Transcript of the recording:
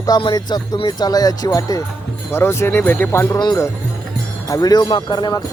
तुका म्हणे तुम्ही चला याची वाटे, भरोसेने भेटे पांडुरंग. हा व्हिडिओ करण्यामागचा.